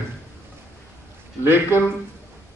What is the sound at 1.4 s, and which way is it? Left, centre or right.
Speech, right.